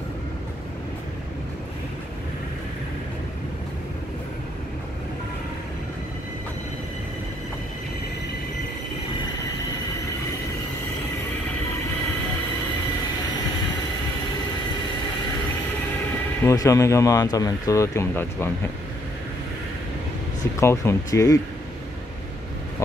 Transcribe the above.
我小妹干嘛？咱们做到点到这关系，是高雄捷运。